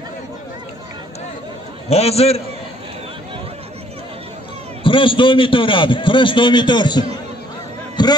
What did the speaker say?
Hozir kurash davom etaveradi. Kurash davom etaversin.